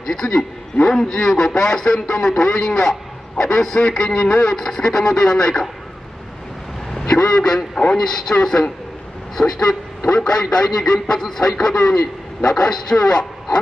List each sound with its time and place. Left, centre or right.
0.0 s a man's voice: centre
6.9 s vehicle: centre
7.9 s a man's voice: centre